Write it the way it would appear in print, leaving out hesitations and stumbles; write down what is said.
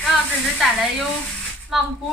然后这是带来有芒果。